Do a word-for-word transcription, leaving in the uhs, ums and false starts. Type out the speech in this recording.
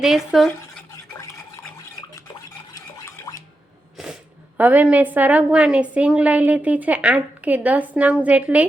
દઈશું. હવે મેં સરગવાની સિંગ લઈ લીધી છે, આઠ કે દસ નંગ જેટલી.